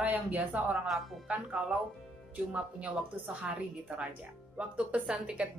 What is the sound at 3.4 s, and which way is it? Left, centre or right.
A woman's voice, right.